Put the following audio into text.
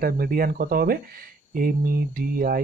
এটার মিডিয়ান কত হবে? MEDIAN।